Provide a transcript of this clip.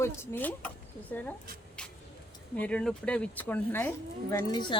వచ్చినాయి చూసారా, మీరు ఇప్పుడే విచ్చుకుంటున్నాయి ఇవన్నీ.